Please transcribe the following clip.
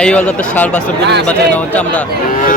এই জাতের সার বাছুর গরু বাচ্চা কেনা হচ্ছে, আমরা।